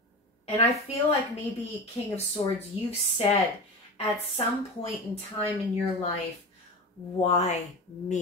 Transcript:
And I feel like maybe, King of Swords, you've said at some point in time in your life, why me?